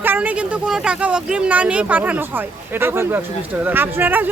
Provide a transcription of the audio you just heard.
কারণে কিন্তু কোনো টাকা অগ্রিম না নিয়ে পাঠানো হয়। এটাও থাকবে 120 টাকা। আপনারা।